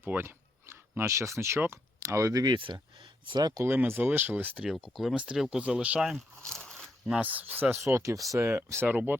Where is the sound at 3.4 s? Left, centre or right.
Right.